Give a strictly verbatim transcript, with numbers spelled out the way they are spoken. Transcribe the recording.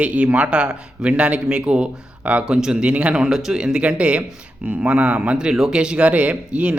ఈ మాట వినడానికి మీకు కొంచెం దీనిగానే ఉండొచ్చు. ఎందుకంటే మన మంత్రి లోకేష్ గారే ఈ.